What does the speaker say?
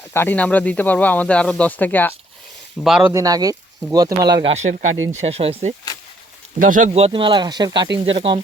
Cutting আমরা দিতে পারবো। আমাদের আরও 10 থেকে 12 দিন আগে গুয়াতেমালার ঘাসের কাটিং শেষ হয়েছে। দর্শক, গুয়াতেমালা ঘাসের কাটিং যেরকম